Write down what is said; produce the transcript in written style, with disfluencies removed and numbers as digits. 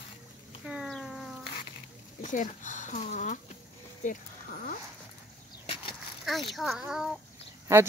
I said, huh? I said, huh? How.